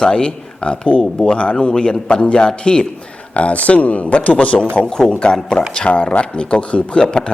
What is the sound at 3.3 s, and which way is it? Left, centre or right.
Speech, left.